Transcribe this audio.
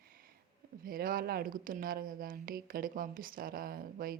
వేరే వాళ్ళు అడుగుతున్నారు కదా అంటే ఇక్కడికి పంపిస్తారా?